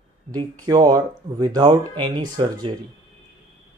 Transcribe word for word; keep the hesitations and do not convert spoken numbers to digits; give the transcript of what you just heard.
The cure without any surgery.